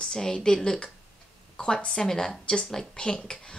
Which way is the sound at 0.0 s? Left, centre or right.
Centre.